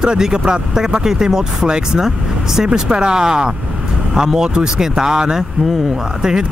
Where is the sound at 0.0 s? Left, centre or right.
Centre.